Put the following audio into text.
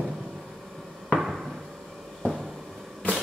(no speech)